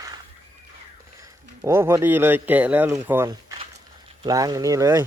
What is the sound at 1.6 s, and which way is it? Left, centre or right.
Speech, centre.